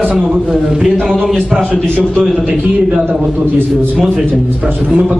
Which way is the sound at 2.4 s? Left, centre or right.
Right.